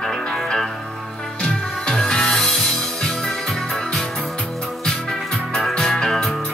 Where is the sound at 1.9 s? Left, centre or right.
Centre.